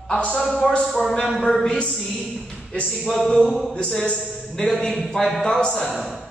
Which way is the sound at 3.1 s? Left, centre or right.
Centre.